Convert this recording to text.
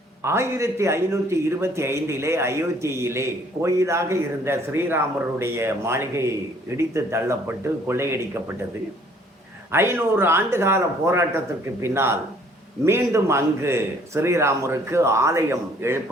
1525 அயோத்தியிலே கோயிலாக இருந்த ஸ்ரீராமருடைய மாளிகை இடித்து தள்ளப்பட்டு கொள்ளையடிக்கப்பட்டது. 500 ஆண்டுகால போராட்டத்திற்கு பின்னால் மீண்டும் அங்கு ஸ்ரீராமருக்கு ஆலயம்.